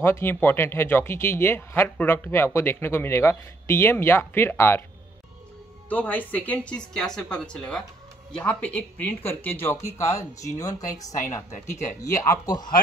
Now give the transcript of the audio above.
बहुत ही इंपॉर्टेंट है जॉकी के, ये हर प्रोडक्ट पे आपको देखने को मिलेगा, TM या फिर R। तो भाई सेकेंड चीज़ क्या से पता चलेगा, यहाँ पे एक प्रिंट करके जॉकी का जीन्यून का एक साइन आता है, ठीक है। ये आपको हर